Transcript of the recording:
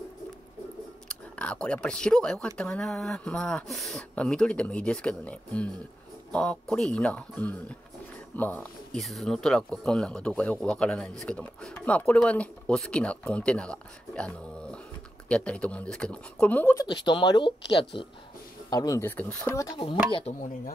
あ、これやっぱり白が良かったかな。まあ、緑でもいいですけどね。うん。あ、これいいな。うん。まあ、いすゞのトラックはこんなんかどうかよくわからないんですけども。まあ、これはね、お好きなコンテナが、やったらいいと思うんですけども。これもうちょっと一回り大きいやつあるんですけども、それは多分無理やと思うねんな。